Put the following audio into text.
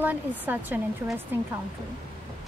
Poland is such an interesting country.